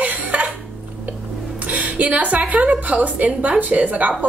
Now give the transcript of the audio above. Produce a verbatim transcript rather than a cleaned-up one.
You know, so I kind of post in bunches. Like I'll post